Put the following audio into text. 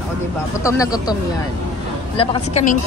O, diba? Gutom na gutom yan. Wala pa kasi kaming